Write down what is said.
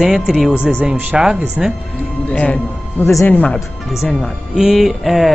Entre os desenhos chaves, né? No desenho animado. No desenho animado. E